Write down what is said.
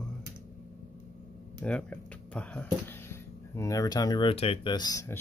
Yep, got Tupaha. And every time you rotate this, it